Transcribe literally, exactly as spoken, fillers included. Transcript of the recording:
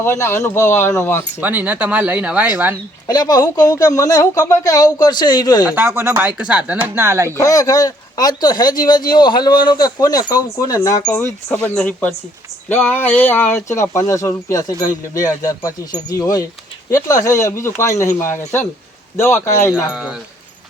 હવાના અનુભવ વાળાનો વાંક છે. પણ એને તમારે લઈને અવાય વાન. એટલે પણ હું કહું કે મને શું ખબર કે આવું કરશે હીરો. અત્યારે કોઈને બાઈક સાધન જ ના હલાય. ખરેખર આજ તો હેજી વેજી એવો હલવાનો કે કોને કહું કોને ના કહું એ જ ખબર નહીં પડતી. લો આ એ આ ચલા પંદરસો રૂપિયા છે ગણી લે, બે હજાર પચીસો જી હોય એટલા છે યાર, બીજું કાંઈ નહીં માગે છે ને. દવા કરાવી નાખજો.